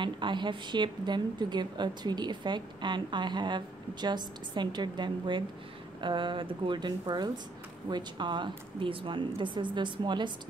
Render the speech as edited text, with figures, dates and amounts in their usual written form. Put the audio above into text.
And I have shaped them to give a 3D effect, and I have just centered them with the golden pearls, which are these one. This is the smallest